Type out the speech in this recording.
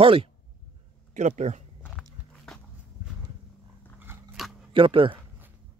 Harley, get up there. Get up there.